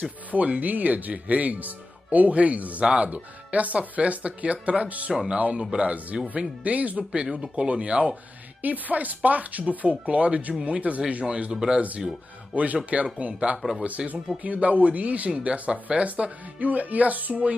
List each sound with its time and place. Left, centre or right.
0.3 s speech: right
2.8 s speech: right
5.1 s speech: centre
6.3 s speech: right
8.6 s speech: right
12.5 s speech: right